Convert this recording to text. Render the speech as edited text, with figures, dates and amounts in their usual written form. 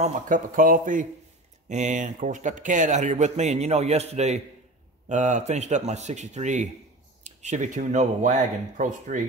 On my cup of coffee, and of course got the cat out here with me. And you know, yesterday finished up my 63 Chevy 2 Nova wagon, ProStreet.